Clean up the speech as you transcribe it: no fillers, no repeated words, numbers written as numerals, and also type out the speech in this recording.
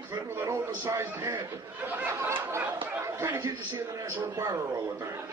With an oversized head. Kind of kids you see in the National Enquirer all the time.